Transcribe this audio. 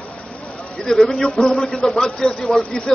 ఇది రెవెన్యూ భూముల కింద మార్చేసి వాళ్ళు తీసే.